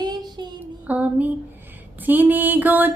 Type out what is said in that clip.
আমি চিনি গো।